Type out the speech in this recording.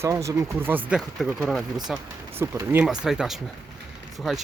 Co? Żebym kurwa zdechł od tego koronawirusa. Super, nie ma strajtaśmy. Słuchajcie.